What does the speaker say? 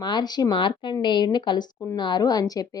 మహర్షి మార్కండేయుడిని కలుసుకున్నారు అని చెప్పి.